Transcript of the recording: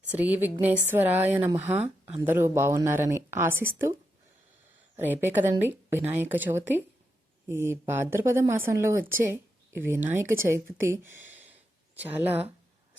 శ్రీ విఘ్నేశ్వరాయ నమః. అందరూ బాగున్నారని ఆశిస్తూ, రేపే కదండి వినాయక చవితి. ఈ భాద్రపద మాసంలో వచ్చే వినాయక చవితి చాలా